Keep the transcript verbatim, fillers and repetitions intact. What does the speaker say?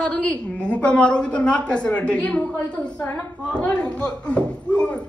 दूंगी। मुंह पे मारोगी तो नाक कैसे बैठेगी? ये मुंह का ही तो हिस्सा है ना पागल।